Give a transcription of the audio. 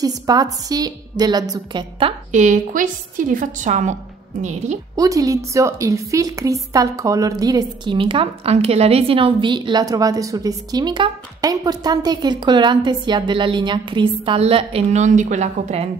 Spazi della zucchetta e questi li facciamo neri. Utilizzo il Fill Crystal Color di Reschimica, anche la resina UV la trovate su Reschimica. È importante che il colorante sia della linea Crystal e non di quella coprente.